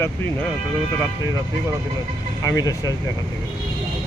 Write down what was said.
রাত্রি না, তোদের তো রাত্রি রাত্রি কথা দিল, আমি এটা শেষ দেখা থেকে।